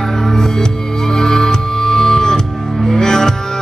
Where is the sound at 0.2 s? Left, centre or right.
Centre.